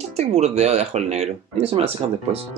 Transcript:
Este burdeo de ajo el negro. Y eso me las cejas después.